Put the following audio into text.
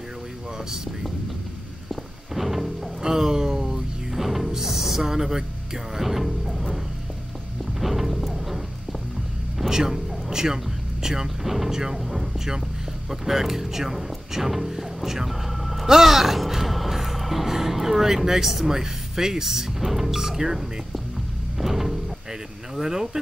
Nearly lost me. Oh, you son of a gun. Jump, jump, jump, jump, jump. Look back, jump, jump, jump. Ah! You were right next to my face. You scared me. I didn't know that opened.